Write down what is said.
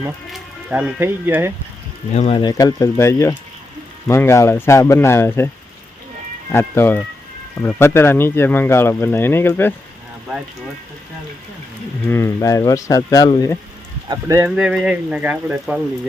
ચાલુ થઈ ગયો છે. અમારે કલ્પેશભાઈ જો મંગાળો ચા બનાવે છે. આ તો આપણે પતરા નીચે મંગાળો બનાવે નહીં કલ્પેશ? બહાર વરસાદ ચાલુ છે. આપણે અંદર આવીને કે આપણે પલળી.